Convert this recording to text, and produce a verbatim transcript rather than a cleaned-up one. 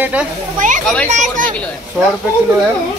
Rate है? सौ रुपये किलो है। सौ रुपये किलो है।